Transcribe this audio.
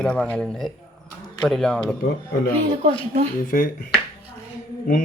Kilo വാങ്ങലുണ്ട്. ഇപ്പോൾ 1 kilo ഉള്ളൂ. ഇപ്പോൾ ബീഫ്.